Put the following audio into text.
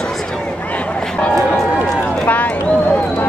Bye.